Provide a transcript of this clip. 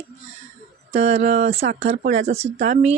तर साखरपुड्याचासुद्धा मी.